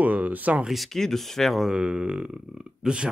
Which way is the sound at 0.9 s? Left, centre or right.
Centre.